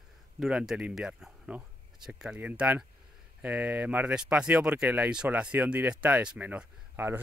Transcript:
durante el invierno, ¿no? Se calientan más despacio porque la insolación directa es menor. A los